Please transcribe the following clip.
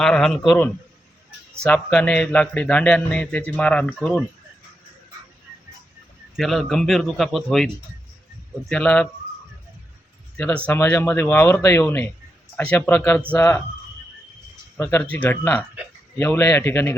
मारहाण करून, चापकाने, लाकडी दांड्यांनी त्याची मारहाण करून त्याला गंभीर दुखापत होईल व त्याला त्याला समाजामध्ये वावरता येऊ नये अशा प्रकारची घटना येवला या ठिकाणी.